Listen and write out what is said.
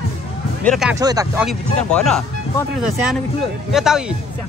मेरो काख छ यता, अघि चिकन भएन। कत्रो छ, सानो कि ठुलो? यता।